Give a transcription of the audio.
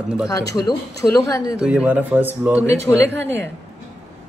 हाँ छोलो छोलो खाने। तो ये हमारा फर्स्ट व्लॉग है। तुमने छोले खाने हैं।